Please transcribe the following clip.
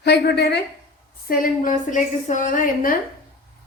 Hi കൂട്ടുകാരെ, സെലിൻ ബ്ലോസിലേക്ക് സ്വാഗതം. ഇന്ന്